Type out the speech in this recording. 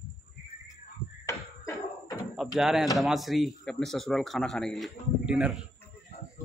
अब जा रहे हैं दामाद श्री अपने ससुराल खाना खाने के लिए, डिनर।